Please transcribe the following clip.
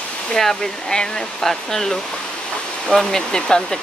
Wir haben einen Partnerlook und mit der Tante.